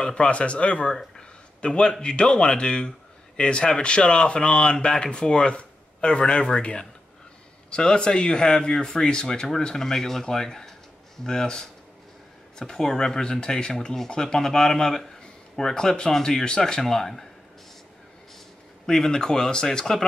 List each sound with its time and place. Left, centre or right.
0.0 s speech: left; by 17.3 s centre
18.9 s speech: centre